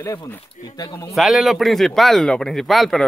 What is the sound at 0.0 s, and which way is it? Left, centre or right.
Speech, left.